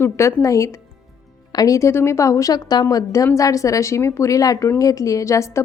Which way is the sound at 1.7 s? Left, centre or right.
Left.